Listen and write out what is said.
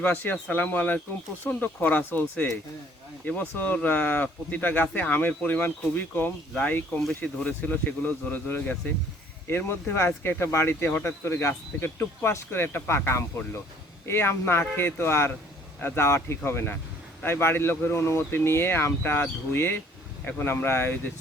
বাসী আসসালামু আলাইকুম। প্রচণ্ড খরা চলছে এবছর। প্রতিটা গাছে আমের পরিমাণ খুবই কম, যাই কম বেশি ধরেছিল সেগুলো ঝরে ঝরে গেছে। এর মধ্যে আজকে একটা বাড়িতে হঠাৎ করে গাছ থেকে টুপ্পাস করে একটা পাকা আম পড়লো। এই আম না খেয়ে তো আর যাওয়া ঠিক হবে না, তাই বাড়ির লোকের অনুমতি নিয়ে আমটা ধুয়ে এখন আমরা ওই যে।